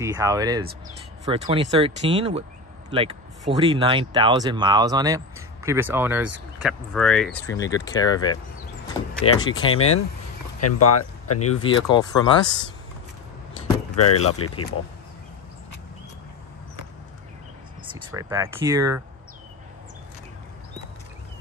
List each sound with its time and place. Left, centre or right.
0.0 s speech: centre
9.7 s speech: left
11.6 s speech: centre
13.9 s speech: left
18.1 s speech: centre